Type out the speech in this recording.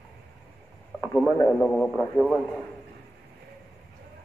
Apa mana ana wong operasi apa, Mas?